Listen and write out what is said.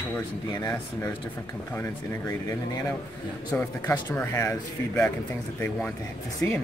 And DNS and those different components integrated into Nano. So if the customer has feedback and things that they want to see in